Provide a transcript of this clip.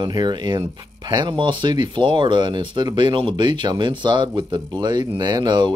Here in Panama City, Florida, and instead of being on the beach, I'm inside with the BladeNano.